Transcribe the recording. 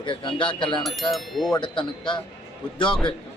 ಈಗ ಗಂಗಾ ಕಲ್ಯಾಣಕ್ಕೆ, ಭೂ ಒಡೆತನಕ್ಕೆ, ಉದ್ಯೋಗಕ್ಕೆ.